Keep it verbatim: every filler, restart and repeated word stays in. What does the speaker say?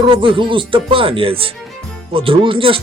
Здоровий глузд та пам'ять. Подружня ж.